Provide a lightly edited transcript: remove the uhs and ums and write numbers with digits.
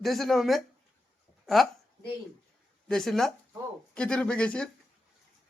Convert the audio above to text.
देशील ना मम्मी? हा? देईन. देशील ना? हो. किती रुपये घेशील?